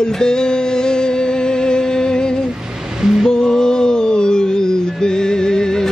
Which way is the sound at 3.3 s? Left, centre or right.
Centre.